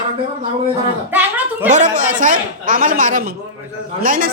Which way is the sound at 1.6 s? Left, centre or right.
Right.